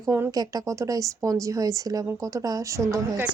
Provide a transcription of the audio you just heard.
দেখুন কেকটা কতটা স্পঞ্জি হয়েছিল এবং কতটা সুন্দর হয়েছে।